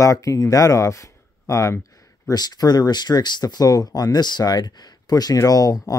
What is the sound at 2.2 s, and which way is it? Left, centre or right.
Speech, left.